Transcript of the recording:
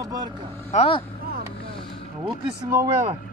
Бърка. А? Луд ли си много, е, бе?